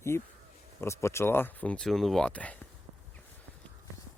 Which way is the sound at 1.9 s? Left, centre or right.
Centre.